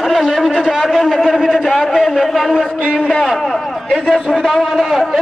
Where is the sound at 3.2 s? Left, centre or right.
Centre.